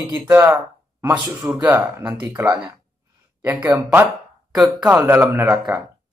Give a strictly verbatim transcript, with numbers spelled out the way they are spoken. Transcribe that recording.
Kita masuk surga nanti kelaknya. Yang keempat, kekal dalam neraka.